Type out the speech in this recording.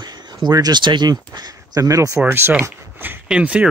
We're just taking the Middlefork, so in theory,